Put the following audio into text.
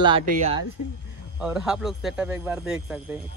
लाठी आज। और आप लोग सेटअप एक बार देख सकते हैं।